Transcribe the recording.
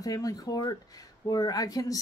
Family court where I can